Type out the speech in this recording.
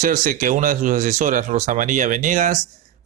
Que una de sus asesoras, Rosa María Venegas,